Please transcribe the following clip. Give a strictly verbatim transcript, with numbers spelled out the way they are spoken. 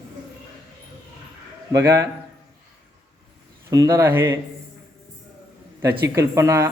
बघा, सुंदर आहे. त्याची कल्पना.